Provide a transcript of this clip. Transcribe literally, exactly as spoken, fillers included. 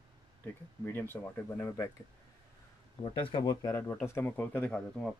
ठीक है। मीडियम से मोटे बने हुए बैक के। दुपट्टा इसका बहुत प्यारा, दुपट्टा इसका मैं खोल कर दिखा देता हूँ आपको।